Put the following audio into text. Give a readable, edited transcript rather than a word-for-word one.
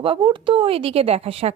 বাবুর তো এদিকে দেখা।